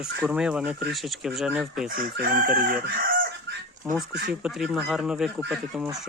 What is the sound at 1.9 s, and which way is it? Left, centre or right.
Chicken, right.